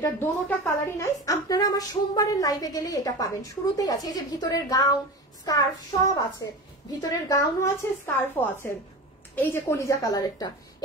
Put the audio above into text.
এটা দোনোটা কালারই নাইস। আপনারা আমার সোমবারের লাইভে গেলেই এটা পাবেন, শুরুতেই আছে। এই যে ভিতরের গাউন, স্কার্ফ সব আছে, ভিতরের গাউনও আছে, স্কার্ফও আছে। এই যে কলিজা কালারেরটা।